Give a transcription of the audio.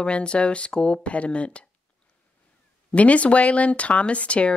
Lorenzo School pediment. Venezuelan Thomas Terry.